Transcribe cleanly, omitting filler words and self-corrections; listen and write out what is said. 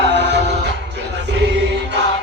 Janasena.